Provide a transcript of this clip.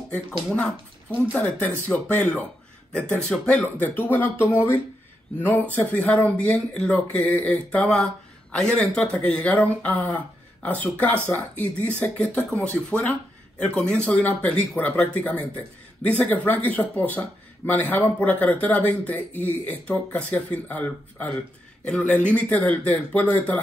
Como una punta de terciopelo, detuvo el automóvil, no se fijaron bien en lo que estaba ahí adentro hasta que llegaron a su casa, y dice que esto es como si fuera el comienzo de una película prácticamente. Dice que Frank y su esposa manejaban por la carretera 20 y esto casi al fin, el límite del pueblo de Tallahassee.